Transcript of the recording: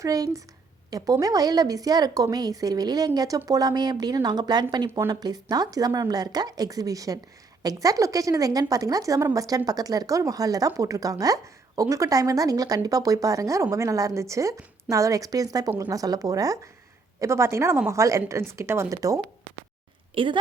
Friends, எப்போவுமே வயலில் பிஸியாக இருக்கோமே, சரி வெளியில் எங்கேயாச்சும் போகலாமே அப்படின்னு நாங்கள் பிளான் பண்ணி போன பிளேஸ் தான் சிதம்பரமில் இருக்க exhibition. Exact location இது எங்கேன்னு பார்த்தீங்கன்னா சிதம்பரம் பஸ் ஸ்டாண்ட் பக்கத்தில் இருக்க ஒரு மஹாலில் தான் போட்டிருக்காங்க. உங்களுக்கும் டைம் இருந்தால் நீங்களும் கண்டிப்பாக போய் பாருங்கள், ரொம்பவே நல்லா இருந்துச்சு. நான் அதோட எக்ஸ்பீரியன்ஸ் தான் இப்போ உங்களுக்கு நான் சொல்ல போகிறேன். இப்போ பார்த்தீங்கன்னா நம்ம மஹால் என்ட்ரன்ஸ் கிட்ட வந்துட்டோம். இதுதான்.